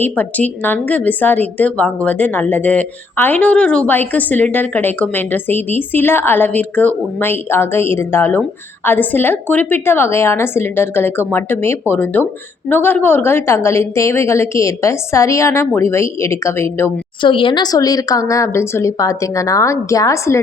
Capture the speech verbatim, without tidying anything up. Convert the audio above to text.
பற்றி நன்கு விசாரித்து வாங்குவது நல்லது. ஐநூறு ரூபாய்க்கு சிலிண்டர் கிடைக்கும் என்ற செய்தி சில அளவிற்கு உண்மையாக இருந்தாலும், அது சில குறிப்பிட்ட வகையான சிலிண்டர்களுக்கு மட்டுமே பொருந்தும். நுகர்வோர்கள் தங்களின் தேவைகளுக்கு ஏற்ப சரியான முடிவை எடுக்க வேண்டும். ஸோ என்ன சொல்லியிருக்காங்க அப்படின்னு சொல்லி பார்த்தீங்கன்னா, கேஸ்.